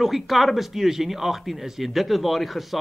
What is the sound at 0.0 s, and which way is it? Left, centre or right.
Speech, centre.